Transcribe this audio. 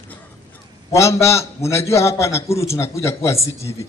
Kwamba mnajua hapa Nakuru tunakuja kuwa city hivi.